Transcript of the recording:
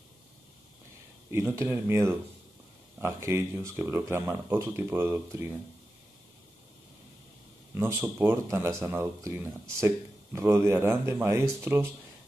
Y no tener miedo a aquellos que proclaman otro tipo de doctrina. No soportan la sana doctrina. Se rodearán de maestros.